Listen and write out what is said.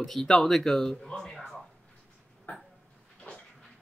提到那个。